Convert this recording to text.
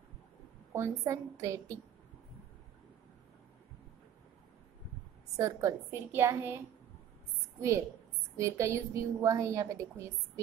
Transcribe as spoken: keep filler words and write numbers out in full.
Concentric circle. फिर क्या है? स्क्वायर, स्क्वायर का यूज भी हुआ है यहाँ पे, देखो ये।